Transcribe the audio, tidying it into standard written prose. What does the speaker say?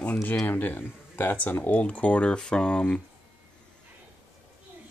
One jammed in. That's an old quarter from